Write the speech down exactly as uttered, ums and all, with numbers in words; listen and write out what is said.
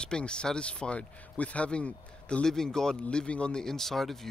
Being satisfied with having the living God living on the inside of you.